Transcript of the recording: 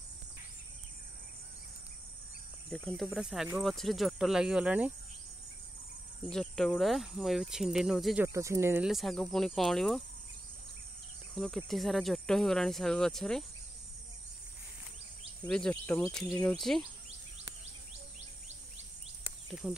ଦେଖନ୍ତୁ, ପୁରା ଶାଗ ଗଛରେ ଜଟ ଲାଗିଗଲାଣି। ଜଟ ଗୁଡ଼ା ମୁଁ ଏବେ ଛିଣ୍ଡି ନେଉଛି। ଜଟ ଛିଣ୍ଡି ନେଲେ ଶାଗ ପୁଣି କଅଁଳିବ। ଦେଖନ୍ତୁ, କେତେ ସାରା ଜଟ ହେଇଗଲାଣି ଶାଗ ଗଛରେ। ଏବେ ଜଟ ମୁଁ ଛିଣ୍ଡି ନେଉଛି, ଦେଖନ୍ତୁ।